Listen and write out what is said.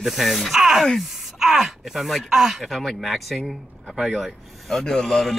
Depends. If I'm like maxing, I probably go like. I'll do a lot of.